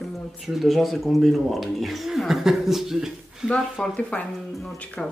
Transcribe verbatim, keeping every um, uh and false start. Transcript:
Mulți. Și deja se combină oamenii. Da. Dar foarte fain în orice caz.